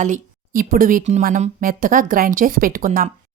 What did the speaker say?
ఇప్పుడు వీటిని మనం మెత్తగా గ్రైండ్ చేసి పెట్టుకుందాం.